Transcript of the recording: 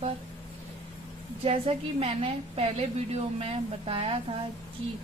पर जैसा कि मैंने पहले वीडियो में बताया था कि।